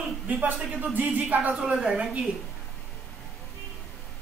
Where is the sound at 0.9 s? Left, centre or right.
Right.